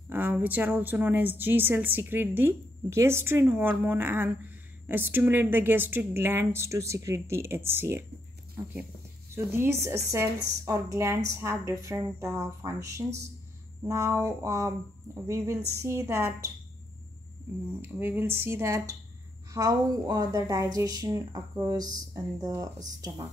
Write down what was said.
which are also known as G cells, secrete the gastrin hormone and stimulate the gastric glands to secrete the HCl. Okay, so these cells or glands have different functions. Now we will see that how the digestion occurs in the stomach.